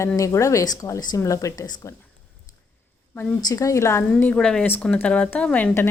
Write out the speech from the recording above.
అన్నీ కూడా వేసుకోవాలి సిమ్లో పెట్టేసుకొని. మంచిగా ఇలా అన్నీ కూడా వేసుకున్న తర్వాత వెంటనే.